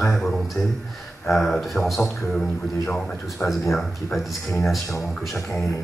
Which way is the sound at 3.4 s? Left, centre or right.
Left.